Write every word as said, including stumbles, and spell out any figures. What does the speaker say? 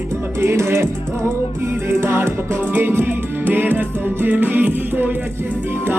မပြေးနဲ့အိုးကီလေးသားမကုန်ခင်ကြီးနေနဲ့ဆုံးခြင်းမီကိုရဲ့ချစ်ဒီက။